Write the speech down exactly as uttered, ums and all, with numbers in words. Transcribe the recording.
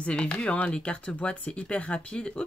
Vous avez vu, hein, les cartes boîtes, c'est hyper rapide.